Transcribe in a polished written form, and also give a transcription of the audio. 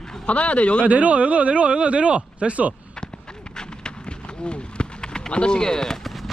받아야 돼, 연우. 야, 내려와, 연우야, 내려와, 연우야, 내려와. 됐어. 안 다치게.